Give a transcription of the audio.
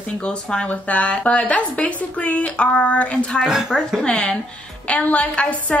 Everything goes fine with that. But that's basically our entire birth plan. And like I said,